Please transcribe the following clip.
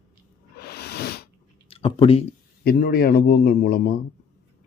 அப்படி என்னுடைய அனுபவங்கள் மூலமாக.